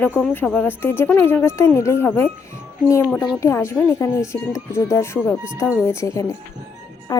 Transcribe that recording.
এরকম সবার কাছ থেকে, যে কোনো একজনের কাছ থেকে নিলেই হবে। নিয়ে মোটামুটি আসবেন। এখানে এসে কিন্তু পুজো দেওয়ার সুব্যবস্থাও রয়েছে এখানে। আর।